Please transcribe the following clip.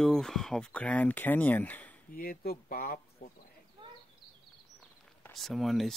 View of Grand Canyon. ये तो बाप photo है। Someone is